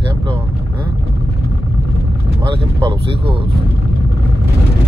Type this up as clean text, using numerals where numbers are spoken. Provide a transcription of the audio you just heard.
Ejemplo, ¿eh? Mal ejemplo para los hijos.